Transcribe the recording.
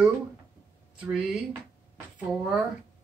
2, 3, 4,